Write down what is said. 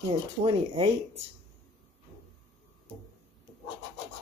And 28.